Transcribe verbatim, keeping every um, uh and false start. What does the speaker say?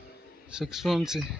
Саксонцы.